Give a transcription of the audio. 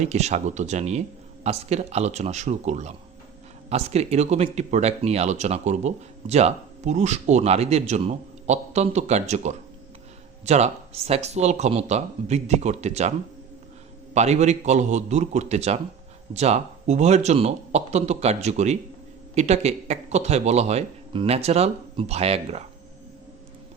সবাইকে স্বাগত জানিয়ে আজকের আলোচনা শুরু করলাম। আজকের এরকম একটি প্রোডাক্ট নিয়ে আলোচনা করব যা পুরুষ ও নারীদের জন্য অত্যন্ত কার্যকর। যারা সেক্সুয়াল ক্ষমতা বৃদ্ধি করতে চান, পারিবারিক কলহ দূর করতে চান, যা উভয়ের জন্য অত্যন্ত কার্যকরী। এটাকে এক কথায় বলা হয় ন্যাচারাল ভায়াগ্রা।